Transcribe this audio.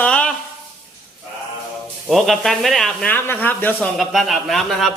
โอ้กัปตันไม่ได้อาบน้ำนะครับ เดี๋ยวส่องกัปตันอาบน้ำนะครับ